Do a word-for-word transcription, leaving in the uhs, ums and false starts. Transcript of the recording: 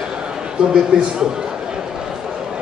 To be peaceful.